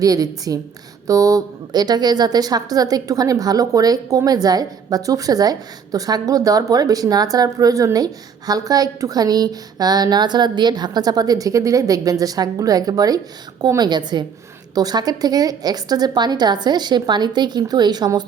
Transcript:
দিয়ে দিচ্ছি। তো এটাকে যাতে শাকটা যাতে একটুখানি ভালো করে কমে যায় বা চুপসে যায়, তো শাকগুলো দেওয়ার পরে বেশি নাড়াচাড়ার প্রয়োজন নেই, হালকা একটুখানি নাড়াচাড়া দিয়ে ঢাকনা চাপা দিয়ে ঢেকে দিলেই দেখবেন যে শাকগুলো একেবারেই কমে গেছে। তো শাকের থেকে এক্সট্রা যে পানিটা আছে সেই পানিতেই কিন্তু এই সমস্ত।